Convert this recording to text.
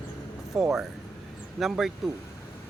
4. Number 2.